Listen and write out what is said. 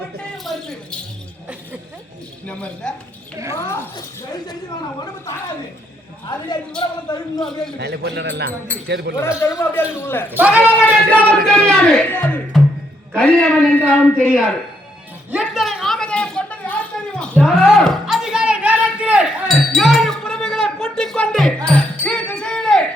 மருந்து. என்ன மருந்து? ஐயோ, தயவு செஞ்சு வேணாம், உடம்பு தாழாது. ஆல்ரெடி 5 முறை உள்ள தழும்பு அப்படியே இருக்குது. ஒரு தழும்பு அப்படியே இருக்குது உள்ள. பகலவன் என்றாலும் தெரியாது, கரியவன் என்றாலும் தெரியாது. எத்தனை நாமதேயம் கொண்டது யார் தெரியுமா? யாரோ? அதிகாலை நேரத்திலே 7 புறமைகளை பூட்டிக் கொண்டு திசையிலே.